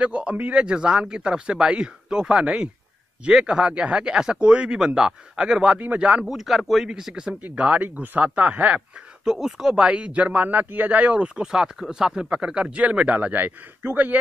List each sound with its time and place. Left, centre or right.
0.0 s a man's voice: right
6.2 s a man's voice: centre
7.4 s a man's voice: right
9.2 s a man's voice: centre
11.4 s speech: centre
12.7 s a man's voice: right